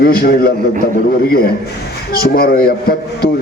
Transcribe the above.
ನಿವೇಶನ ಇಲ್ಲದಂಥ ಬಡವರಿಗೆ ಸುಮಾರು 70.